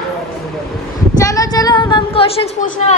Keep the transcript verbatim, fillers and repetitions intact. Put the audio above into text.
चलो चलो हम हम क्वेश्चंस पूछने वाले।